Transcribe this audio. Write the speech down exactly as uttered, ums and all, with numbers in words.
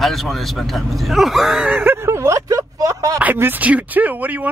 I just wanted to spend time with you. What the fuck? I missed you too. What do you want?